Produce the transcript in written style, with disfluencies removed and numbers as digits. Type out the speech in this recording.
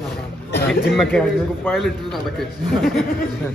ജിമ്മൊക്കെ. കുപ്പായിലിട്ടിട്ട് നടക്ക്.